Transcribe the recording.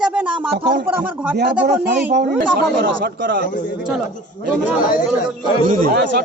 যাবে না, মাথার উপর আমার ঘরটা দেখো নেই। চলো।